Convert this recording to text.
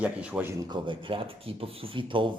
Jakieś łazienkowe kratki podsufitowe.